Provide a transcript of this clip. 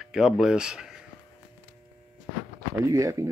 God bless. Are you happy now?